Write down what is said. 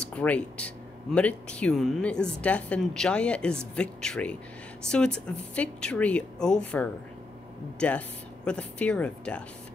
Great. Mrityun is death and Jaya is victory. So it's victory over death or the fear of death.